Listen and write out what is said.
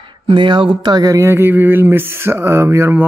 Neha Gupta कह रही हैं कि we will miss your.